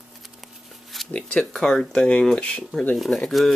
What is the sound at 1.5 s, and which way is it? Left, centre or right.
Speech, centre.